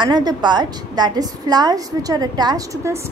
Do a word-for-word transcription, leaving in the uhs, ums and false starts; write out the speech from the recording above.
Another part, that is flowers which are attached to the